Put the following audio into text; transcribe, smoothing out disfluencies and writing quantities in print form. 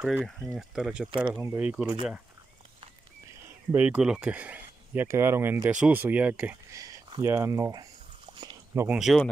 Ahí está la chatarra, son vehículos ya. Vehículos que ya quedaron en desuso, ya que ya no funcionan.